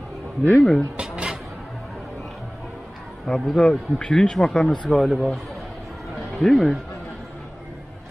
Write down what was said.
Değil mi? Ha, burada pirinç makarnası galiba. Değil mi?